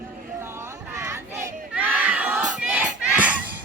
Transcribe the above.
2 3 4 5 6 7 8.